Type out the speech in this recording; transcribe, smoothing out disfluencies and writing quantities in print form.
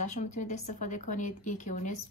رو می‌تونید استفاده کنید، 1.5.